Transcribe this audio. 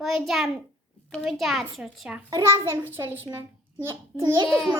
Powiedziała ciocia. Razem chcieliśmy. Nie, ty nie jesteś.